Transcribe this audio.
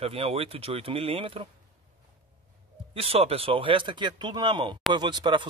Chavinha 8 de 8 milímetros. E só, pessoal, o resto aqui é tudo na mão. Eu vou desparafusar.